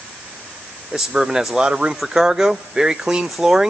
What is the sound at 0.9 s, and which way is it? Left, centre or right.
Speech, centre.